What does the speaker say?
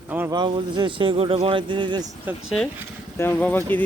আমার বাবা বলতেছে সে গরুটা মরাইতে চাচ্ছে, তাই আমার বাবা কি।